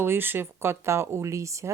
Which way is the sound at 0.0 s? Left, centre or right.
Right.